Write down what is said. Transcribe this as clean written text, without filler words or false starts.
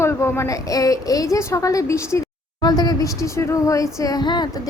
বলবো, মানে এই যে সকালে বৃষ্টি, সকাল থেকে বৃষ্টি শুরু হয়েছে, হ্যাঁ, তো।